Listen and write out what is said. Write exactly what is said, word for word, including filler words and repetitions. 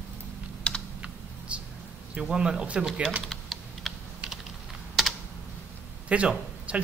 요거 한번 없애볼게요. 되죠? 잘.